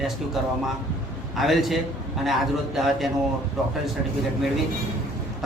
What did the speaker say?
Rescue કરવામાં આવેલ છે અને આજરોજ તેનું ડૉક્ટરી સર્ટિફિકેટ મેળવી.